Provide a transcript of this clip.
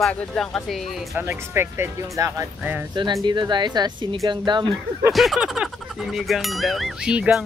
Pagod lang kasi unexpected yung lakad. Ayan, so nandito tayo sa Sinigang Dam. Sinigang Dam. Shigang.